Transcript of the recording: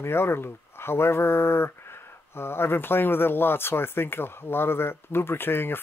The outer loop. However, I've been playing with it a lot, so I think a lot of that lubricating